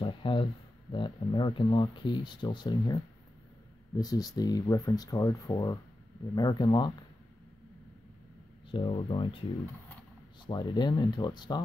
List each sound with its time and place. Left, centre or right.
0.0 s speech: centre
8.6 s speech: centre
10.4 s speech: centre